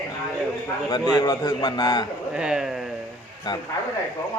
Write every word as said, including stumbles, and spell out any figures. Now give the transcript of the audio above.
สวัสดีเราถึงวันนา เออ ครับ ขายไม่ได้สอง